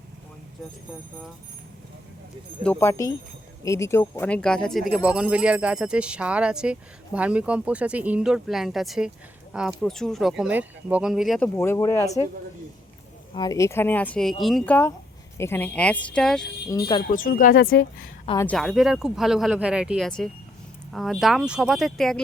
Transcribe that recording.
দোপাটি, এইদিকেও অনেক গাছ আছে, এদিকে বগনভেলিয়ার গাছ আছে, সার আছে, ভার্মি কম্পোস্ট আছে, ইনডোর প্ল্যান্ট আছে, প্রচুর রকমের। বগনভেলিয়া তো ভরে ভরে আছে। আর এখানে আছে ইনকা, এখানে অ্যাস্টার, ইনকার প্রচুর গাছ আছে। জারবেরার খুব ভালো ভালো ভ্যারাইটি আছে। দাম সবাতে ট্যাগ।